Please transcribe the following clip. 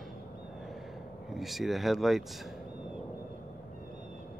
Can you see the headlights?